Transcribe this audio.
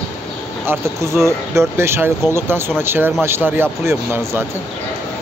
Artık kuzu 4-5 aylık olduktan sonra çeler maçlar yapılıyor bunların zaten.